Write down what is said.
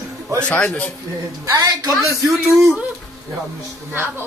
Wahrscheinlich. Ey, kommt das YouTube? Wir haben nicht gemacht. Aber.